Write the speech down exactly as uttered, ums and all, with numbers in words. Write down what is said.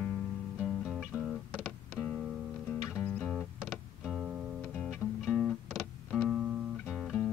(no speech)